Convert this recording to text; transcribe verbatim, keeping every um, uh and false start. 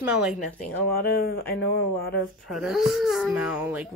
Smell like nothing. A lot of, I know a lot of products smell like